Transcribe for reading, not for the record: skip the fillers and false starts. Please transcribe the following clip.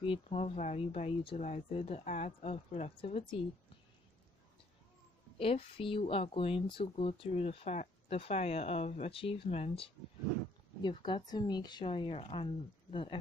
Create more value by utilizing the art of productivity. If you are going to go through the fire of achievement, you've got to make sure you're on the